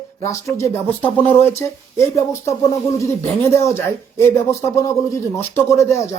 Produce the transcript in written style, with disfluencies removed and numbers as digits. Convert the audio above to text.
রাষ্ট্র যে ব্যবস্থাপনা রয়েছে, এই ব্যবস্থাপনাগুলো যদি ভেঙে দেওয়া যায়, এই ব্যবস্থাপনাগুলো যদি নষ্ট করে দেওয়া যায়।